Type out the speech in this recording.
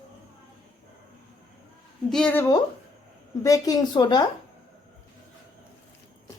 দিয়ে দেব baking soda.